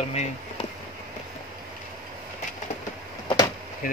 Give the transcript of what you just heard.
में।